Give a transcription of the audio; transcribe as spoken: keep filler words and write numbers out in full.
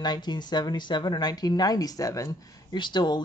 nineteen seventy-seven or nineteen ninety-seven, you're still